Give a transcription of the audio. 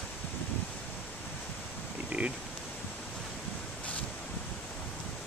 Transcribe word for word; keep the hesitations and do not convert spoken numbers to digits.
Hey, dude.